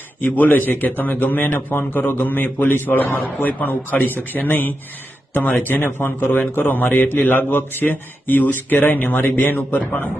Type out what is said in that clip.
એ બોલે છે કે તમે ગમે એને ફોન કરો, ગમે એ પોલીસવાળો મારો કોઈ પણ ઉખાડી શકશે નહીં. તમારે જેને ફોન કરવો એને કરો, મારી એટલી લાગવગ છે. એ ઉશ્કેરાઈને મારી બેન ઉપર પણ.